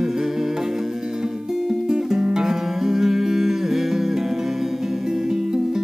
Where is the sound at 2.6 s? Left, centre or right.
Centre.